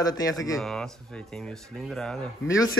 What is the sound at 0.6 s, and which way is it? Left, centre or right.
Speech, centre.